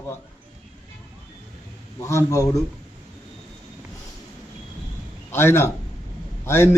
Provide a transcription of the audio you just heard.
మహానుభావుడు. ఆయన్ని.